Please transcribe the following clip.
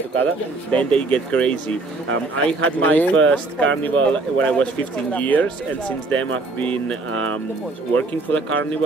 Batucada, then they get crazy. I had my first carnival when I was 15 years, and since then I've been working for the carnival.